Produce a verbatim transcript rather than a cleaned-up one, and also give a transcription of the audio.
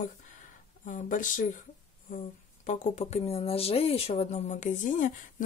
Больших покупок именно ножей еще в одном магазине.